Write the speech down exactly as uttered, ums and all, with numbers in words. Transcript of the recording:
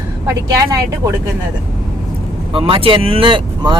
പഠിക്കാനായിട്ട് കൊടുക്കുന്നത്. മമ്മാച്ചി എന്ന്.